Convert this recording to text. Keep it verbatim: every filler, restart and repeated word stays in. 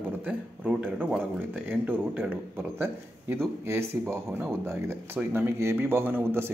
ಬರುತ್ತೆ, ರೂಟ್ ಎರಡು ಒಳಗುಳಿಯುತ್ತೆ, ಎಂಟು ರೂಟ್ ಎರಡು ಬರುತ್ತೆ. ಇದು ಎ ಸಿ ಬಾಹುವಿನ ಉದ್ದ ಆಗಿದೆ. ಸೊ ನಮಗೆ ಎ ಬಿ ಬಾಹುವಿನ ಉದ್ದ.